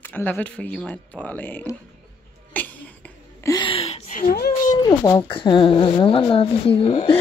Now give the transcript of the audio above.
I love it for you, my darling. You're welcome. I love you.